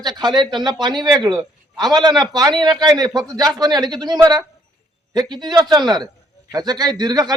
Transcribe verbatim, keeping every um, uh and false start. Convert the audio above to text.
खाली आहेत, त्यांना पाणी वेगळं, आम्हाला ना पाणी ना काय नाही, फक्त जास्त पाणी आले की तुम्ही मरा. हे किती दिवस चालणार आहे? ह्याचं काही दीर्घकालीन.